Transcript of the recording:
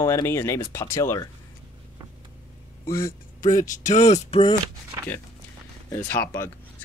Enemy, his name is Potiller. With French toast, bro. Okay. There's Hot Bug.